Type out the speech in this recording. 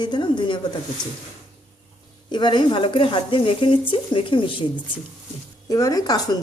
দিয়ে দিলাম ধনিয়া পাতা কুচি। এবারে আমি ভালো করে হাত দিয়ে মেখে নিচ্ছি, মেখে মিশিয়ে দিচ্ছি। এবারে কাসুন্দি।